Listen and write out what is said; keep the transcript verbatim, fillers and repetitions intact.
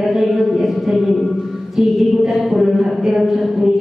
Kaymanpi asutallani chay Diegotaq kunan hap'iramusaqpuni.